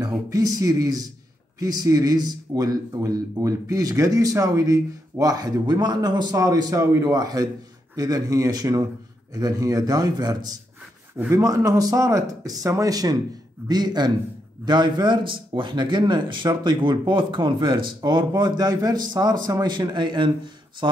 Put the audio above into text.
P series، P series وال P ايش قد يساوي لي؟ واحد. وبما انه صار يساوي لي واحد، إذا هي شنو؟ إذا هي diverges. وبما انه صارت ال summation bn diverges، واحنا قلنا الشرط يقول both converge or both diverge، صار summation an.